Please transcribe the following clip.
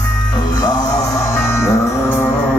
Along the